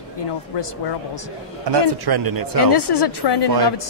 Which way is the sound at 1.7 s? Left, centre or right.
Right.